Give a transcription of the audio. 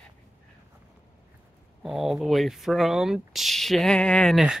All the way from China.